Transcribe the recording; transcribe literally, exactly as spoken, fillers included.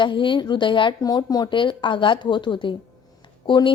हृदयात मोठमोठे आघात होत होते. कोणी.